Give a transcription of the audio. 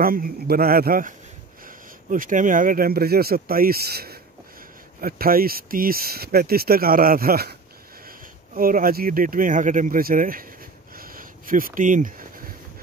हम बनाया था उस टाइम यहाँ का टेम्परेचर 27, 28, 30, 35 तक आ रहा था और आज की डेट में यहाँ का टेम्परेचर है 15।